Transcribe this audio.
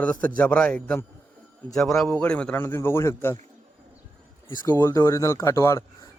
जबरदस्त जबरा आहे, एकदम जबरा बोकड आहे मित्रांनो, तुम्ही बघू शकता. इसको बोलते ओरिजिनल काटवाड.